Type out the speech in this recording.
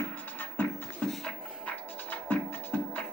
(no speech)